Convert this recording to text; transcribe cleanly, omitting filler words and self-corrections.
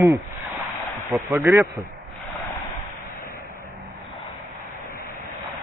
Подсогреться.